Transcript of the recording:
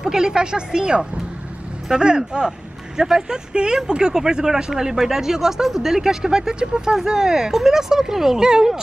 Porque ele fecha assim, ó. Tá vendo? Ó. Já faz até tempo que eu comprei esse guarda-chuva na Liberdade e eu gosto tanto dele que acho que vai ter, tipo, fazer combinação aqui no meu look. É um